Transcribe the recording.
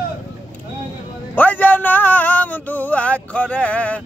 ওই যে নাম দু অক্ষরে।